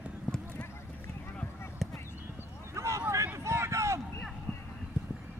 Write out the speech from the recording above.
Kom op, Pieter, voor dan!